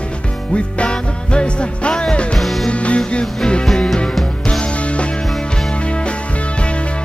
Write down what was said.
We find a place to hide, and you give me a peek.